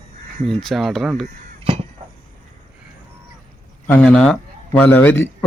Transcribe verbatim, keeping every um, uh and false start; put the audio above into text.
മീൻ ചാടണുണ്ട്. അങ്ങനെ വല വരി.